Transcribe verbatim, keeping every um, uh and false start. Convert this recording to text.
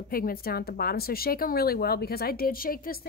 Pigments down at the bottom. So shake them really well, because I did shake this thing.